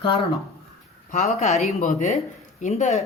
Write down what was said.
காரணம். பாவக்காய் அரியும் போது இந்த